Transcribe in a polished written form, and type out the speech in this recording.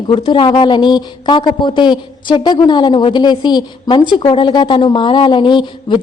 గుర్తు రావాలని, కాకపోతే చెడ్డ గుణాలను వదిలేసి మంచి కోడలుగా తను మారాలని.